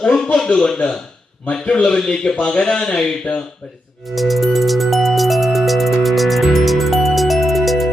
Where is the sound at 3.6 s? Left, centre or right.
Left.